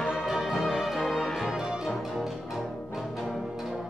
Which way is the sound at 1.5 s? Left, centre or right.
Right.